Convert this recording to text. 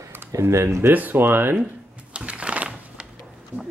And then this one.